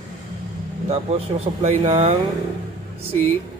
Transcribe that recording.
Tapos yung supply ng C.